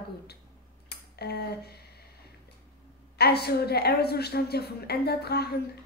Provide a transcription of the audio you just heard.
Gut. Also der Aeroson stammt ja vom Enderdrachen.